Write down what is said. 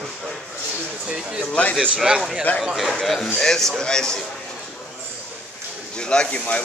The light is This, right? Okay, got it. Yes, I see. You're lucky my.